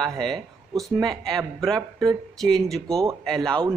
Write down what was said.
है उसमें abrupt change को अलाउ।